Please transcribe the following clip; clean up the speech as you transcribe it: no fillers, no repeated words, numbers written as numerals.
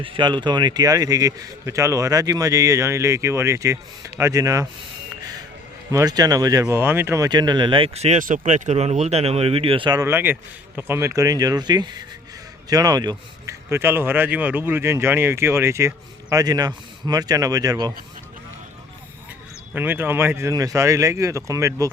ચાલુ થવાની તૈયારી થઈ ગઈ. તો ચાલો હરાજીમાં જઈએ, જાણી લઈએ કેવા રહે છે આજના મરચાના બજાર ભાવ. આ મિત્રો, ચેનલને like, share, subscribe કરવાનું ભૂલતા નહીં. અમારો વિડીયો સારો લાગે તો કમેન્ટ કરીને જરૂરથી જણાવજો. તો ચાલો હરાજીમાં રૂબરૂ જઈને જાણીએ કેવા રહે છે આજના મરચાના બજાર ભાવ. અને મિત્રો, આ માહિતી તમને સારી લાગી હોય તો કમેન્ટ બોક્સ.